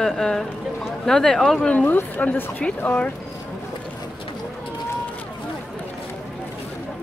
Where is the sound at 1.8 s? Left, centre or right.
Left.